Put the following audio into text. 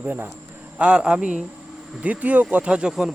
না। আর আমি দ্বিতীয় কথা যখন